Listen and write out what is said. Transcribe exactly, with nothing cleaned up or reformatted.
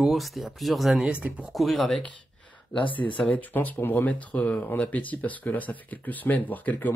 C'était il y a plusieurs années, c'était pour courir avec. Là, c'est, ça va être, je pense, pour me remettre en appétit parce que là, ça fait quelques semaines, voire quelques